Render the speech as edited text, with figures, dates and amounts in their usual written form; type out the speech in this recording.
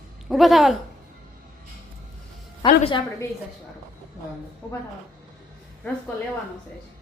ઊભા થાવ, હાલો હાલો, પછી આપણે બે જઈશું. હાલો. ઊભા થાવ, રસકો લેવાનો છે.